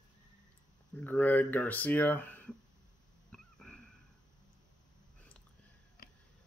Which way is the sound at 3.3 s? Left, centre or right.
Centre.